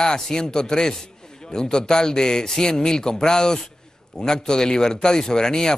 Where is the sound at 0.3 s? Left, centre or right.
Left.